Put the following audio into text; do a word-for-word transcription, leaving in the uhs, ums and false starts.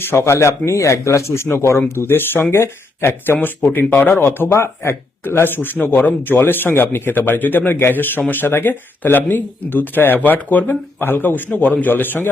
সকালে আপনি এক গ্লাস উষ্ণ গরম দুধের সঙ্গে এক চামচ প্রোটিন পাউডার অথবা এক গ্লাস উষ্ণ গরম জলের সঙ্গে আপনি খেতে পারেন। যদি আপনার গ্যাসের সমস্যা থাকে, তাহলে আপনি দুধটা অ্যাভয়েড করবেন, হালকা উষ্ণ গরম জলের সঙ্গে।